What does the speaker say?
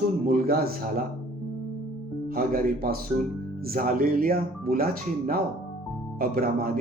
मुलगा झाला. हागारीपासून झालेल्या मुलाचे नाव अब्रामाने.